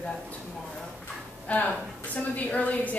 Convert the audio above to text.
That tomorrow. Some of the early examples.